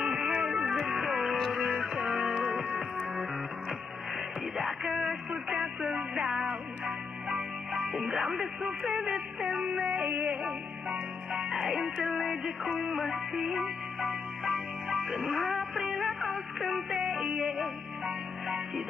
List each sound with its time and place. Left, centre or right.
0.0 s music: right
4.6 s music: centre
5.0 s a sound: right
7.7 s music: centre
8.3 s speech: centre
11.3 s music: centre
12.1 s music: centre
15.2 s music: centre
16.3 s a sound: centre
17.2 s music: centre
17.6 s music: centre